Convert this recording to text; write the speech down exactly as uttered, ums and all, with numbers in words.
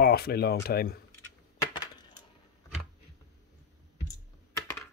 Awfully long time.